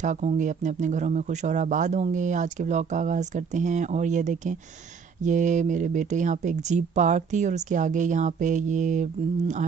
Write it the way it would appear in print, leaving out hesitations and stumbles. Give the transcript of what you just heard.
ठाक होंगे, अपने अपने घरों में खुश और आबाद होंगे। आज के व्लॉग का आगाज़ करते हैं और ये देखें, ये मेरे बेटे यहाँ पे एक जीप पार्क थी और उसके आगे यहाँ पे ये।